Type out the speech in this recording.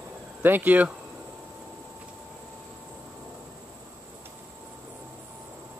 Thank you.